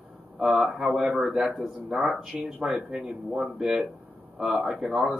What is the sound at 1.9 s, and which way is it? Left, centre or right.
Speech, right.